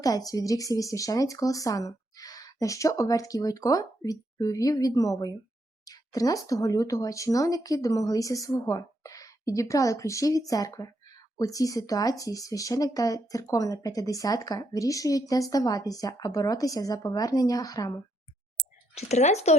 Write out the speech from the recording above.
Отець відрікся від священицького сану, на що Оверткий Войтко відповів відмовою. 13 лютого чиновники домоглися свого – відібрали ключі від церкви. У цій ситуації священик та церковна п'ятидесятка вирішують не здаватися, а боротися за повернення храму. 14.